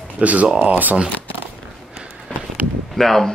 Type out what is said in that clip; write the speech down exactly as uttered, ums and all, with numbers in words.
This is awesome. Now,